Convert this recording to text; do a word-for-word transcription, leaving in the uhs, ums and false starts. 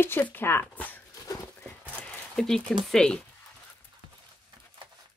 Witch's cat, if you can see.